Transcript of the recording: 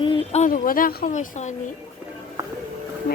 เออหรือว่าได้เข้าไปซอยนี้